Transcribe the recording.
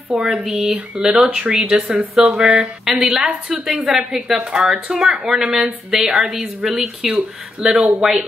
For the little tree, just in silver. And the last two things that I picked up are two more ornaments. They are these really cute little white